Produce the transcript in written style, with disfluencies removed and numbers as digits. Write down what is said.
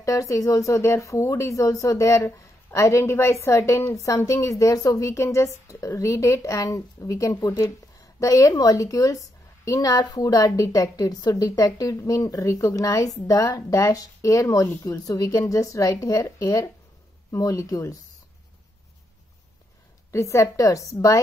Is also there, food is also there, identify certain something is there, so we can just read it and we can put it. The air molecules in our food are detected. So detected mean recognize the dash air molecules. So we can just write here air molecules. Receptors by